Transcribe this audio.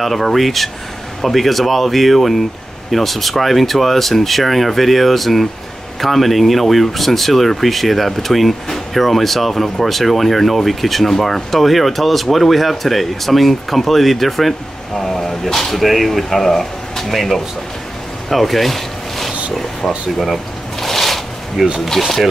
Out of our reach, but because of all of you and, you know, subscribing to us and sharing our videos and commenting, you know, we sincerely appreciate that between Hiro, myself, and of course everyone here at Novi Kitchen and Bar. So Hiro, tell us, what do we have today? Something completely different? Yes, today we had a Maine lobster. Okay. So first we're gonna use this tail.